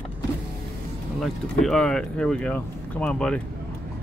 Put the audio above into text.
I like the view. All right, here we go. Come on, buddy.